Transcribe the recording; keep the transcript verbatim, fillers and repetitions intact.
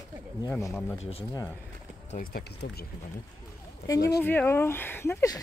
Nie no, mam nadzieję, że nie. To jest tak jest dobrze chyba, nie? Tak leśnie. Ja nie mówię o nawierzchni.